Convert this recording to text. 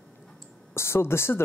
So this is the